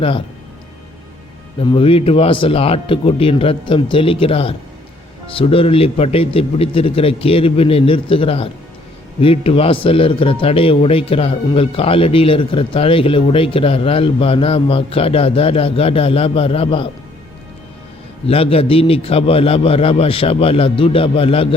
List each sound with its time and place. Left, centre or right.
1.5 s speech: centre
18.3 s speech: left